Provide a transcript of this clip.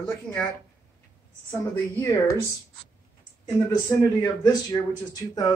Looking at some of the years in the vicinity of this year, which is